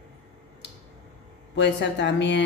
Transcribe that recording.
Puede ser también.